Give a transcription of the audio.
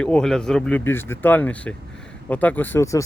Огляд зроблю більш детальніший. Отак ось оце.